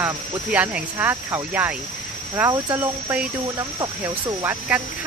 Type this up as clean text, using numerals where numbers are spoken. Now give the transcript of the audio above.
อุทยานแห่งชาติเขาใหญ่ เราจะลงไปดูน้ำตกเหวสุวัตกันค่ะ